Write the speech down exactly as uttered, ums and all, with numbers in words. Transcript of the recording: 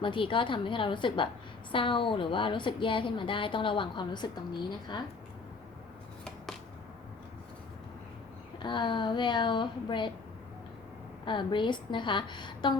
บางทีก็ทำให้เรารู้สึกแบบเศร้าหรือว่ารู้สึกแย่ขึ้นมาได้ต้องระวังความรู้สึกตรงนี้นะคะ เอ่อ well bread เอ่อ breeze นะคะตรง